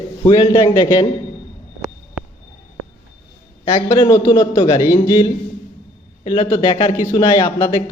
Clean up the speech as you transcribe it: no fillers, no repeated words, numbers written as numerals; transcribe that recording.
Fuel tank দেখেন, একবারে নতুনত্ব গাড়ি। ইঞ্জিন এগুলো তো দেখার কিছু নাই আপনাদের।